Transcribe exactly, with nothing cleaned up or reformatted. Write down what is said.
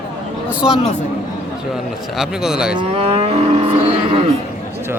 চুয়ান্ন। চুয়ান্ন। আপনি কত লাগাইছেন?